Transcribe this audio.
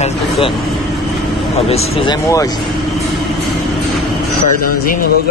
Resto do cano. Pra ver se fizemos hoje. Cardanzinho no lugar.